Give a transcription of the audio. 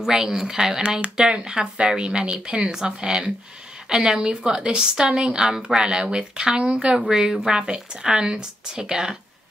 Raincoat, and I don't have very many pins of him. And then we've got this stunning umbrella with kangaroo, rabbit and Tigger.